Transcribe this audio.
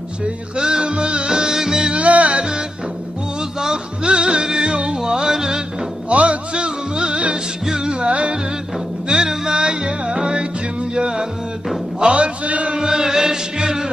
Şeyhimin illeri uzaktır yolları, açılmış gülleri dermeye kim gelir? Açılmış.